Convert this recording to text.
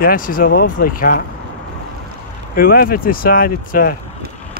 Yes, she's a lovely cat. Whoever decided to